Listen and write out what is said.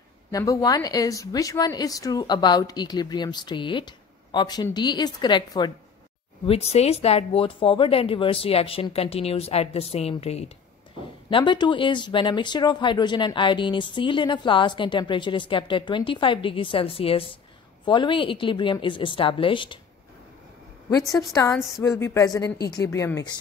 Number 1 is, which one is true about equilibrium state? Option D is correct for which says that both forward and reverse reaction continues at the same rate. Number 2 is, when a mixture of hydrogen and iodine is sealed in a flask and temperature is kept at 25 degrees Celsius, following equilibrium is established. Which substance will be present in equilibrium mixture?